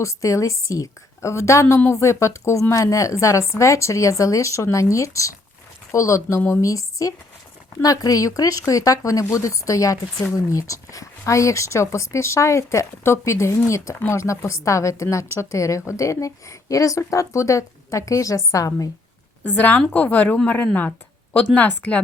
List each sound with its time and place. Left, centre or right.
0.0 s a woman's voice: left
19.5 s speech: left